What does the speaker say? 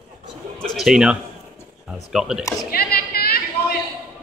Tina has got the disc.